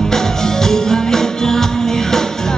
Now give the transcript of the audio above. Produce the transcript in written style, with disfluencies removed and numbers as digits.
Ти пам'ятай.